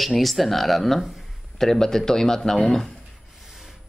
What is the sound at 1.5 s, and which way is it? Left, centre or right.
Speech, centre.